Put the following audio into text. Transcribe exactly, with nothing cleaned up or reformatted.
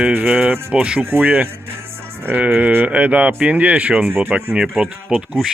Że poszukuję E D A pięćdziesiąt, bo tak mnie pod, podkusi.